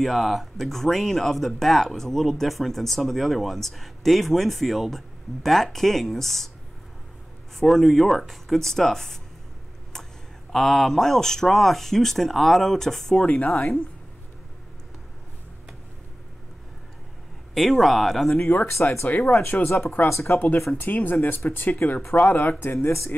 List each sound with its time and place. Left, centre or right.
0.0 s speech: centre
7.5 s speech: centre
10.5 s speech: centre
17.6 s speech: centre
18.7 s speech: left
19.0 s speech: left
19.4 s speech: left
20.7 s speech: left